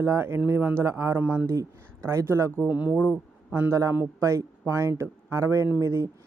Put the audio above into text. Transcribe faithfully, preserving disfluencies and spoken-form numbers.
ఎనిమిది వందల ఆరు మంది రైతులకు మూడు వందల ముప్పై పాయింట్ అరవై ఎనిమిది.